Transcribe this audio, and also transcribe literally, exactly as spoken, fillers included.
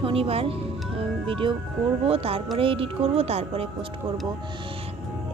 শনিবার ভিডিও করব, তারপরে এডিট করব, তারপরে পোস্ট করব।